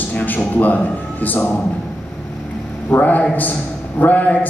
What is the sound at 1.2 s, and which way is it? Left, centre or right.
Speech, left.